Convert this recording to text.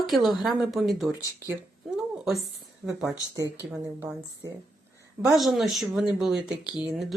Кілограми помідорчиків. Ну, ось ви бачите, які вони в банці. Бажано, щоб вони були такі, не